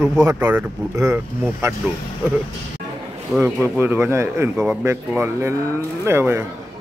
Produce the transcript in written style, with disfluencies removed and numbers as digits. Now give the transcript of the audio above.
ဘီတီၤဒီးတပူၤ မိၢ်ဖးဒိၣ် ပၢတဂီၤညါအံၤ နကွၢ်ပှၤဘဲကျီလဲၤလဲၤဝဲ.